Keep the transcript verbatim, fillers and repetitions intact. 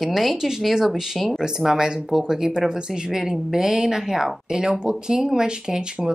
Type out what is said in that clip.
Que nem desliza o bichinho. Vou aproximar mais um pouco aqui para vocês verem bem na real. Ele é um pouquinho mais quente que o meu.